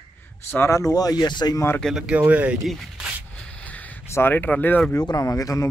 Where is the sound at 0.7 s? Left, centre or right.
Left.